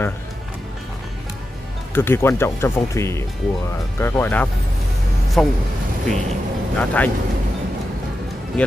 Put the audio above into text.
Cực kỳ quan trọng trong phong thủy của các loại đá phong thủy, đá thanh, nghĩa.